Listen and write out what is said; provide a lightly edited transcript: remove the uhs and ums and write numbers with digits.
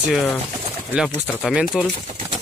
Le-am pus tratamentul.